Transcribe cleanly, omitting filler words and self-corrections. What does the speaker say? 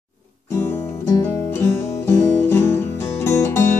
(no speech)